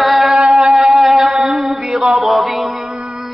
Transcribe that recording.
بغضب.